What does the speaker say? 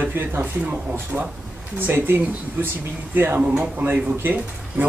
Pu être un film en soi. Ça a été une possibilité à un moment qu'on a évoqué, mais.